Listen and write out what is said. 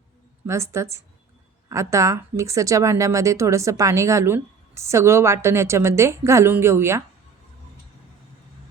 मस्तच. आता मिक्सरच्या भांड्यामध्ये थोडंसं पाणी घालून सगळं वाटण याच्यामध्ये घालून घेऊया.